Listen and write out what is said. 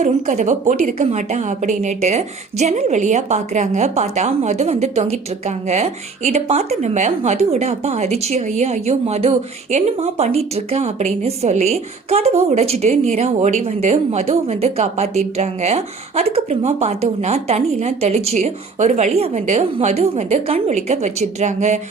Room கதவை பூட்டிருக்க மாட்டான் அப்படின்னுட்டு ஜன்னல் வழியா பாக்குறாங்க. பார்த்தா மது வந்து தொங்கிட்டு இருக்காங்க. இதை பார்த்து நம்ம மதுவோட அப்பா அதிர்ச்சி, ஐயோ ஐயோ மது என்னம்மா பண்ணிட்டு இருக்க அப்படின்னு சொல்லி கதவை உடைச்சிட்டு நேரா ஓடி வந்து மதுவை வந்து காப்பாத்திடுறாங்க. அதுக்கப்புறமா பார்த்தோம்னா தண்ணியெல்லாம் தெளிச்சு ஒரு வழியா வந்து மது வந்து கண் முழிக்க வச்சிடுறாங்க.